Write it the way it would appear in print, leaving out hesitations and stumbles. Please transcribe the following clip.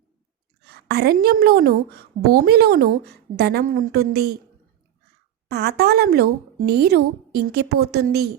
అరణ్యంలోనూ భూమిలోనూ ధనం ఉంటుంది. పాతాళంలో నీరు ఇంకిపోతుంది.